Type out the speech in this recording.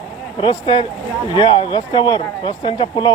रस्त्यांच्या पुलावर.